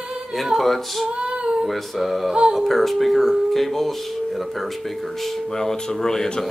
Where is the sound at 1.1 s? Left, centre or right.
Right.